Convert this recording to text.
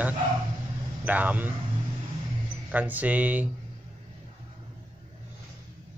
Đạm, canxi.